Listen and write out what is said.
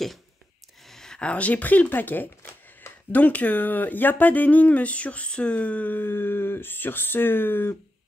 Alors, j'ai pris le paquet. Donc, il n'y a pas d'énigme sur ce.